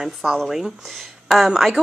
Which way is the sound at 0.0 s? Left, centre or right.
Centre.